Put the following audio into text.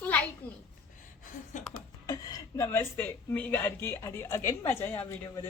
Light नाही. नमस्ते, मी गार्गी आणि again माझ्या ह्या व्हिडिओमध्ये.